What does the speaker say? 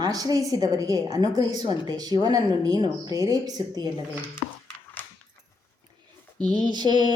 ಆಶ್ರಯಿಸಿದವರಿಗೆ ಅನುಗ್ರಹಿಸುವಂತೆ ಶಿವನನ್ನು ನೀನು ಪ್ರೇರೇಪಿಸುತ್ತೀಯಲ್ಲವೇ? ಈಶೇ.